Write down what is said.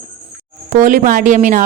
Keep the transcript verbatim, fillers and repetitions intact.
Polipadyami Nadu.